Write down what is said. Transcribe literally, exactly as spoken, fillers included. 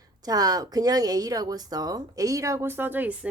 자, 그냥 A라고 써. A라고 써져 있으면.